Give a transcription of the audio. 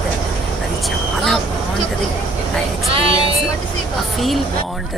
అది చాలా బాగుంటుంది. ఆ ఎక్స్పీరియన్స్, ఆ ఫీల్ బాగుంటుంది.